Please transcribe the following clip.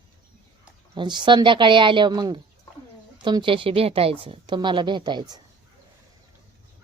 आणि संध्याकाळी आल्यावर मग तुमच्याशी भेटायचं, तुम्हाला भेटायचं.